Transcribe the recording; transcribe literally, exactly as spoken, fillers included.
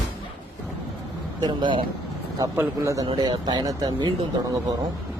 திரும்ப கப்பலுக்குள்ள தன்னுடைய பயணத்தை மீண்டும் தொடங்க போகிறோம்.